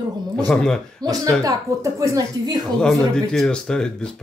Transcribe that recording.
Можно так, вот такой, знаете, вихолу зробити. Главное Детей оставить без.